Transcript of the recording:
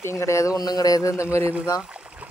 கிடையாது, ஒன்றும் கிடையாது. இந்த மாதிரி இதுதான்.